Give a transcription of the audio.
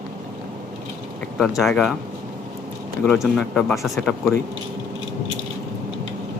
একটা জায়গা, এগুলোর জন্য একটা বাসা সেট আপ করি।